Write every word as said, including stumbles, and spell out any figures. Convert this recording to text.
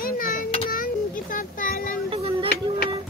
नान नान के साथ गंदा क्यों है?